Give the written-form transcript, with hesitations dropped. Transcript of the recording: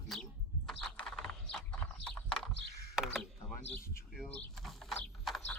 Şöyle tabancası çıkıyor.